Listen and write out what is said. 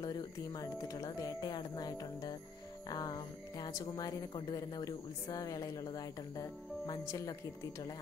ഒരു തീമാണ് എടുത്തിട്ടുള്ളത്. വേട്ടയാടുന്നതായിട്ടുണ്ട്, രാജകുമാരിനെ കൊണ്ടുവരുന്ന ഒരു ഉത്സവവേളയിലുള്ളതായിട്ടുണ്ട്, മഞ്ചലിലൊക്കെ ഇരുത്തിയിട്ടുള്ള.